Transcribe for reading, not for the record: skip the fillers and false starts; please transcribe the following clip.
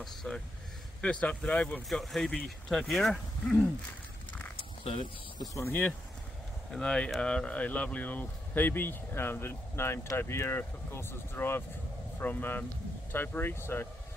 So first up today we've got Hebe topiaria. So that's this one here, and they are a lovely little Hebe. The name topiaria of course is derived from topiary, so